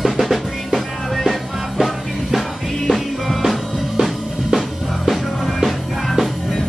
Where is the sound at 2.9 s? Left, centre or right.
Right.